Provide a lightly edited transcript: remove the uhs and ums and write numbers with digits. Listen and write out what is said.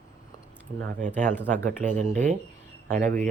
నాకైతే హెల్త్ తగ్గట్లేదండి. అయినా వీడియో.